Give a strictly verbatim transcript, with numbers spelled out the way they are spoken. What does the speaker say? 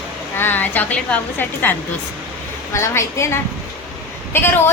हा, चॉकलेट बाबूसाठीच आणतोस, मला माहिती आहे ना. ते काय रोज.